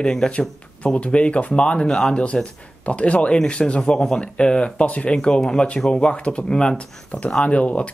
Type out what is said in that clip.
Dat je bijvoorbeeld weken of maanden in een aandeel zit, dat is al enigszins een vorm van passief inkomen, omdat je gewoon wacht op het moment dat een aandeel wat